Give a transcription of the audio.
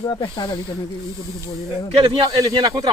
Deu apertada ali também, que o bicho ali. Porque ele vinha na contramão.